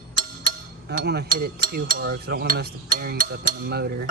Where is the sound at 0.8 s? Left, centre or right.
Right.